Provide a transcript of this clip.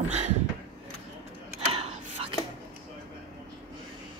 Fuck.